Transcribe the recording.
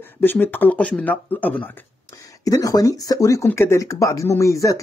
باش ما يتقلقوش منا الابناك. إذا اخواني ساريكم كذلك بعض المميزات.